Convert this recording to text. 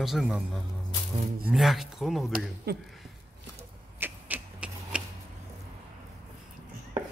Мягкий қой мынау деген.